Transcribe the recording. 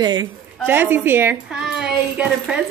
Today. Jazzy's here. Hi, you got a present.